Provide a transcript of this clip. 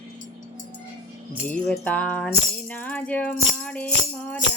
જીવતાને ના જમાડે મર્યા.